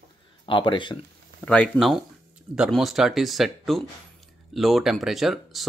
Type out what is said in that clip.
Operation. Right now thermostat is set to low temperature.